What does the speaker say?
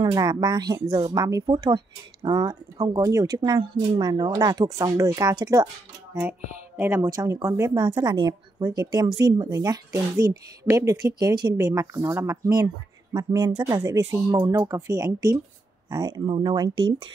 Là 3 hẹn giờ 30 phút thôi. Đó, không có nhiều chức năng nhưng mà nó là thuộc dòng đời cao chất lượng. Đấy, đây là một trong những con bếp rất là đẹp với cái tem zin mọi người nhé, tem zin. Bếp được thiết kế trên bề mặt của nó là mặt men rất là dễ vệ sinh, màu nâu cà phê ánh tím. Đấy, màu nâu ánh tím.